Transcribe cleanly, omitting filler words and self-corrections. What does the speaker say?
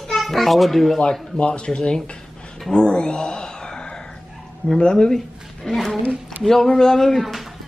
I would do it like Monsters, Inc. Remember that movie? No. You don't remember that movie? No.